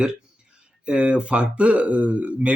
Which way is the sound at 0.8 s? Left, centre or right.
Right.